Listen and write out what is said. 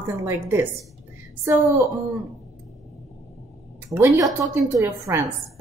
Like this. So when you're talking to your friends,